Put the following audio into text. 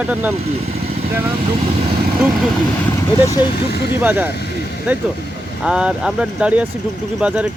এটার নাম কি? ডুগডুগি। এটা সেই ডুগডুগি বাজার, তাই তো? আর আমরা দাঁড়িয়ে আছি ডুগডুগি বাজারের।